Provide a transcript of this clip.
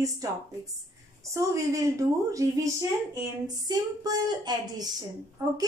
These topics. So we will do revision in simple addition. Okay.